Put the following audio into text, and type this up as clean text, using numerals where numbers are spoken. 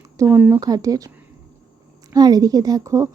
তো অন্য খাটের। আর এদিকে দেখো।